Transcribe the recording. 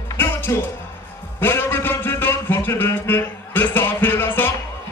New tune. Boy, every time she done, fuck she beg me. Me start feel a song.